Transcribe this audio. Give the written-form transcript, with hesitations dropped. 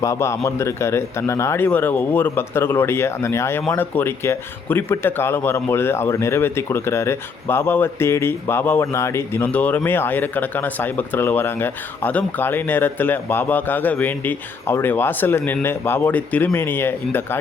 பாபா அமர்ந்திருக்காரு. தன்னை நாடி வர ஒவ்வொரு பக்தர்களுடைய அந்த நியாயமான கோரிக்கை குறிப்பிட்ட காலம் வரும்பொழுது அவர் நிறைவேற்றி கொடுக்குறாரு. பாபாவை தேடி பாபாவை நாடி தினந்தோறுமே ஆயிரக்கணக்கான சாய் பக்தர்கள் வராங்க. அதுவும் காலை நேரத்தில் பாபாக்காக வேண்டி அவருடைய வாசலில் நின்று பாபாவுடைய திருமேனியை இந்த